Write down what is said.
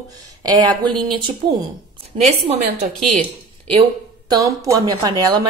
agulhinha tipo 1. Nesse momento aqui, eu tampo a minha panela,